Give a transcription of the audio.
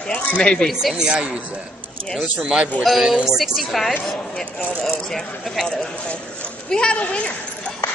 Maybe. Only I use that. Yes. It was for my board, but it didn't work. 65. Yeah, all the O's, yeah. Okay. All the O's. We have a winner.